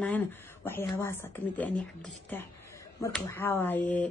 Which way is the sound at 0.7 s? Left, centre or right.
Centre.